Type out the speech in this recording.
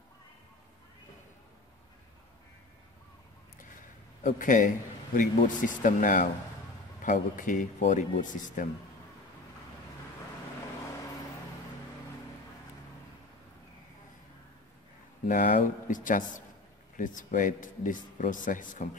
Okay, reboot system now. Power key for reboot system. Now it's just please wait this process complete.